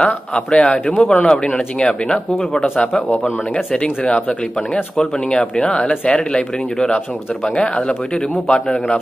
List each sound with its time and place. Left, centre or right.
0.0 s speech: left
4.9 s speech: left
6.1 s a man's voice: centre